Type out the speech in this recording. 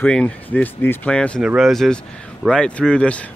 Between these plants and the roses, right through this